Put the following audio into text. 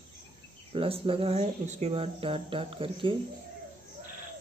Plus लगा है, उसके बाद डॉट डॉट करके।